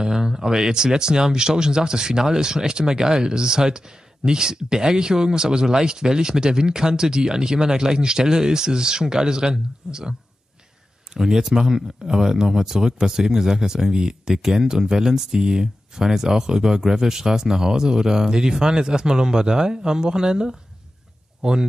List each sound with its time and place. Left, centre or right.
0.0 s speech: centre
11.1 s speech: centre